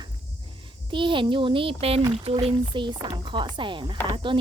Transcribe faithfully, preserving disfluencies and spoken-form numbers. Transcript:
ที่เห็นอยู่นี่เป็นจุลินทรีย์สังเคราะห์แสงนะคะ ตัว